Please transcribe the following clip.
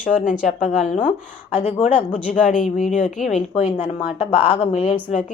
Sure నేను చెప్పగలను. అది కూడా బుజ్జిగాడి వీడియోకి వెళ్ళిపోయిందనమాట, బాగా మిలియన్స్లోకి.